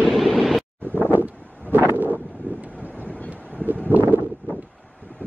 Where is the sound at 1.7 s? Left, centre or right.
Right.